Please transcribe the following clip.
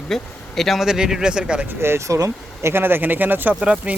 এটা আমাদের রেডি ড্রেসের কালেকশন শোরুম। এখানে দেখেন, এখানে হচ্ছে আপনারা।